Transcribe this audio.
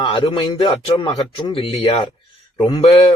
அருமைந்து அற்றம் அகற்றும் வில்லியார். ரொம்ப